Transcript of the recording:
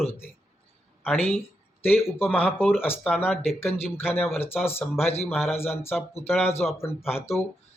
होते आणि ते उपमहापौर असताना डेक्कन जिमखान्यावरचा संभाजी महाराजांचा पुतळा जो आपण पाहतो.